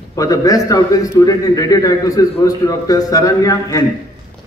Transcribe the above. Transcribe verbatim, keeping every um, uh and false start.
For the best outgoing student in radiodiagnosis goes to Doctor Saranya N.